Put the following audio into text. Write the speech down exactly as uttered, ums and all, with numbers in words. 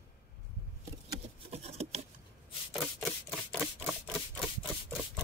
(no speech)